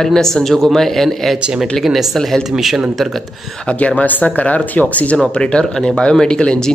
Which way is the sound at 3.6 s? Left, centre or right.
Left.